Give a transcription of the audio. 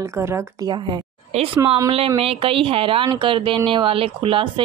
कर रख दिया है। इस मामले में कई हैरान कर देने वाले खुलासे।